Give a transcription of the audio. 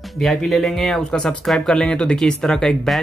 VIP ले लेंगे या उसका सब्सक्राइब कर लेंगे तो देखिए इस तरह का एक बैच।